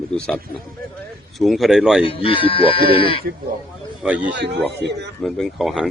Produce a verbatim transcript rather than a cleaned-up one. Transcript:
ปศุสัตว์นะครับ สูงเท่าใดร้อยยี่สิบบวกอยู่เลยเนาะ ร้อยยี่สิบบวกอยู่มันเบิ่งเขาหาง